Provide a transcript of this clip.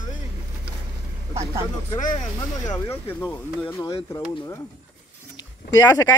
Porque usted no cree, hermano, ya vio que no, ya no entra uno, ¿eh? Cuidado, se cae.